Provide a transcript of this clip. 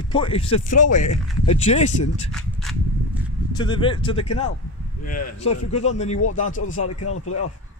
Is to throw it adjacent to the canal. Yeah. So if it goes on, then you walk down to the other side of the canal and pull it off.